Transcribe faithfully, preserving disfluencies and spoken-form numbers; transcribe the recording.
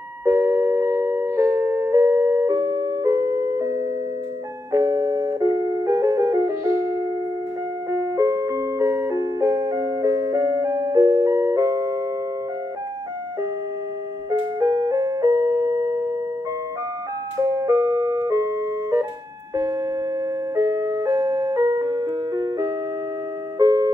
(no speech)